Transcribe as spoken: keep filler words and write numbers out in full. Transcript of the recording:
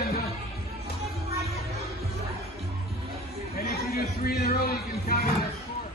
And if you do three in a row, you can count it as four.